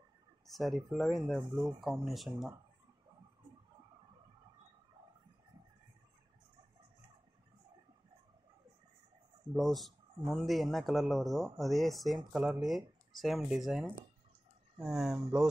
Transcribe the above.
Sorry ஃபுல்லாகவே இந்த blue combination தான். ப்ளவுஸ் முந்தி என்ன கலரில் வருதோ அதே சேம் கலர்லேயே same design blouse.